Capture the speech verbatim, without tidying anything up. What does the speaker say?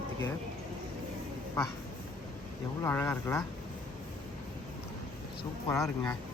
பா, எவ்வளோ அழகாக இருக்குல்ல, சூப்பராக இருக்குங்க.